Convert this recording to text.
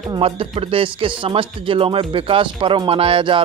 मध्य प्रदेश के समस्त जिलों में विकास पर्व मनाया जा।